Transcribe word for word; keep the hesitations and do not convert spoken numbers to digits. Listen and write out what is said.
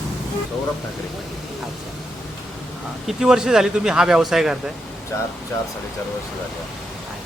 सौरभ ठाकरे. अच्छा, हा, किती वर्ष झाली तुम्ही हा व्यवसाय करताय? चार चार साडेचार वर्ष झाले.